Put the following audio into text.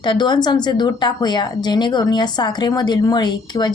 तर 2 चमचे दूध टाकूया, जेणेकरून या साखरेमधील मळी किंवा.